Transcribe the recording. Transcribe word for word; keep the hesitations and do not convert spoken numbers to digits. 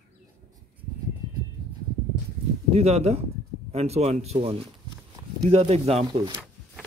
These are the and so on and so on. These are the examples.